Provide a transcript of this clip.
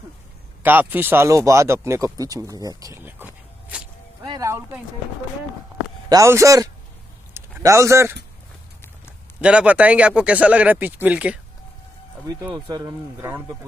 काफी सालों बाद अपने को पिच मिल गया खेलने को। राहुल का इंटरव्यू तो ले। राहुल सर, राहुल सर जरा बताएंगे आपको कैसा लग रहा है पिच मिलके? अभी तो सर हम ग्राउंड पे।